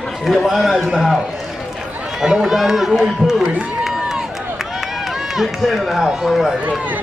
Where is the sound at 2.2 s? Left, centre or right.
Centre.